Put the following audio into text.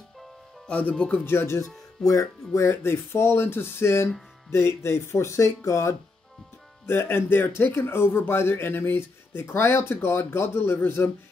The book of Judges, where they fall into sin, they forsake God, and they are taken over by their enemies. They cry out to God, God delivers them.